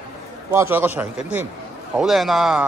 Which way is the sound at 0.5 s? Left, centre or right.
Centre.